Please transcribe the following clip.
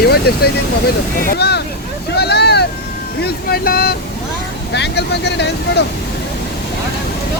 ಇವತ್ತು ಎಷ್ಟೈತೆ mobile? ಶಿವಲ್ಲ, reels ಮಾಡ್ಲಾ? ಬ್ಯಾಂಕಲ್ ಬಂಕಲ್ ಡ್ಯಾನ್ಸ್ ಮಾಡು.